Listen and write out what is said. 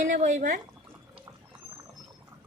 নেবো এবার।